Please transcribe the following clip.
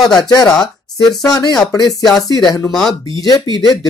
دا چہرہ سرسا نے اپنے سیاسی رہنما بی جے پی دے۔